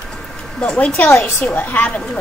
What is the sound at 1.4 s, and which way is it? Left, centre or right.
Speech, left.